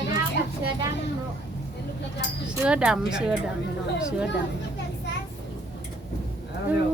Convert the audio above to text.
เสือดำ เสือดำ เสือดำพี่น้องเสือดำ